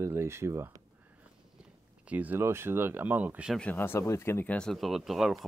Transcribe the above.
לישיבה. כי זה לא שזה, אמרנו, כשם שנכנס לברית, כן ייכנס לתורה.